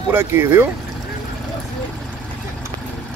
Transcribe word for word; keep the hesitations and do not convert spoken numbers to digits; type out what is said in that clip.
Por aqui, viu?